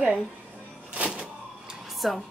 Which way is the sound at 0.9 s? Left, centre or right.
Right.